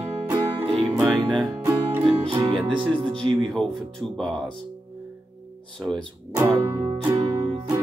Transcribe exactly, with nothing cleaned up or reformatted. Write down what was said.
A minor, and G. And this is the G we hold for two bars. So it's one, two, three.